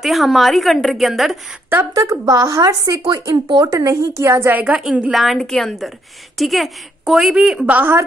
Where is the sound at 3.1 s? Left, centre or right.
Right.